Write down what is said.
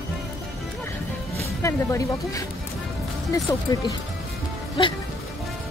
Yeah. And the birdie walking. They're so pretty.